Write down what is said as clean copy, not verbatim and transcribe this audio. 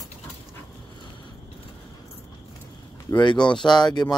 You ready to go inside? Get my